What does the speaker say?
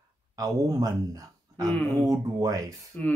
A woman, a good wife.